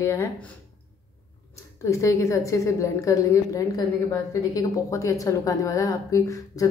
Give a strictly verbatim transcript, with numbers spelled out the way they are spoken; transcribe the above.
लिया है। तो इस तरीके से अच्छे से ब्लेंड कर लेंगे। ब्लेंड करने के बाद फिर देखिएगा बहुत ही अच्छा लुक आने वाला है। आपकी जो।